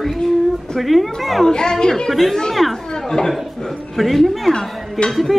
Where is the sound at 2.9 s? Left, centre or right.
Left.